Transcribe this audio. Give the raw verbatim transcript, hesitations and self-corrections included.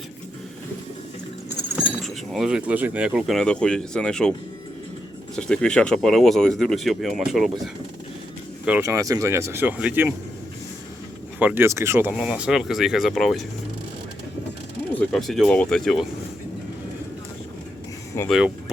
Ну, що ж, воно лежить, лежить, ніяк руки не доходять, це знайшов. Це ж в тих вещах, що перевозились, дивлюсь, йоп, його мать, що робиться. Короче, надо цим заняться. Все, летим. Фордецкий, що там, на нас солярки заїхати заправить. Музыка, все дела вот эти вот. Надо його.